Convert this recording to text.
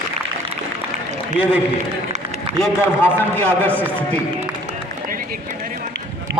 ये देखिए, ये गर्भासन की आदर्श स्थिति।